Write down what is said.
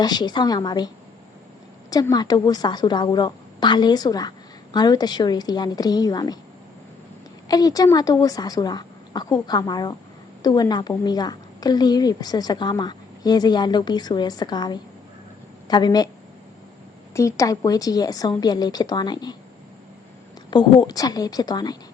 လက်ရှိဆောင်ရမှာပဲ။ကြက်မတဝတ်စာဆိုတာကိုတော့ဘာလဲဆိုတာငါတို့တရှိုရီစီကနေသတင်းယူရမယ်။အဲ့ဒီကြက်မတဝတ်စာဆိုတာအခုအခါမှာတော့သူဝနာပုံမိကကလေးတွေပစစကားမှာရဲစရာလုတ်ပြီးဆိုတဲ့စကားပဲ။ဒါပေမဲ့ဒီတိုက်ပွဲကြီးရဲ့အဆုံးပြတ်လေးဖြစ်သွားနိုင်တယ်။ဘိုဟိုအချက်လေးဖြစ်သွားနိုင်တယ်။